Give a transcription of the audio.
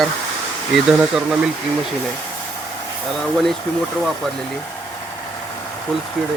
ही Dhankaruna milking machine आहे. त्याला 1 HP motor वापरलेली, फुल स्पीड आहे.